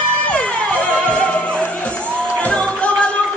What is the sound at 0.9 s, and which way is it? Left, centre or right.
Music, centre.